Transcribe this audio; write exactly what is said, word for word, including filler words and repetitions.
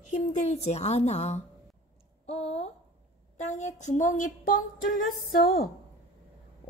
힘들지 않아. 어? 땅에 구멍이 뻥 뚫렸어.